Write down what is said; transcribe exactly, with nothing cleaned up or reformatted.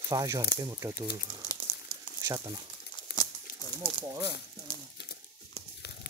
Phá rồi bên một trò tu sát nó. Một bỏ rồi.